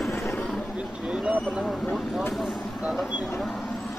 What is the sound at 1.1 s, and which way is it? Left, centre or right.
Speech, centre.